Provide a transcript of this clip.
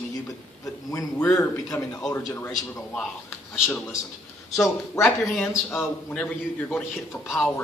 To you, but when we're becoming the older generation, we're going, wow, I should have listened. So wrap your hands whenever you're going to hit for power.